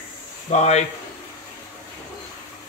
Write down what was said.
Bye.